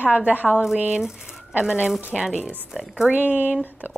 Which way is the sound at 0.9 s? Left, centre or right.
Centre.